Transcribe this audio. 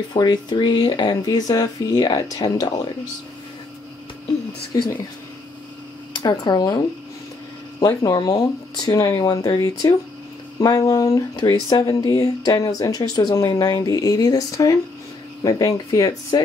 43 and Visa fee at $10. Excuse me. Our car loan, like normal, $291.32. My loan, $370. Daniel's interest was only $90.80 this time. My bank fee at $6.